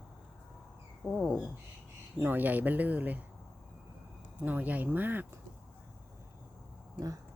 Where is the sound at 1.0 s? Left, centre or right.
Centre.